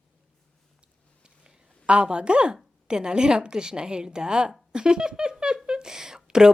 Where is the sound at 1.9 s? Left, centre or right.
Right.